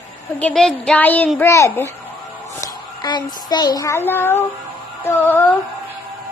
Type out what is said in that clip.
Look at this giant bread. And say hello to.